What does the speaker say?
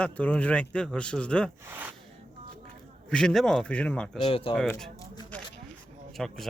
Turuncu renkli, hırsızdı. Fijin değil mi o? Fijin'in markası. Evet abi. Evet. Çok güzel.